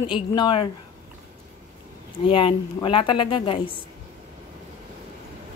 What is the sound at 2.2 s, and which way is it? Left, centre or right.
A woman's voice, left.